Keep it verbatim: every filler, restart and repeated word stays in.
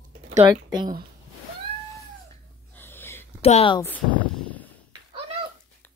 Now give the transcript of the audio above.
Dark thing. Twelve. Oh no!